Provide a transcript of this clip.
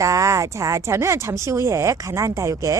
자, 저는 잠시 후에 가나안 다육에.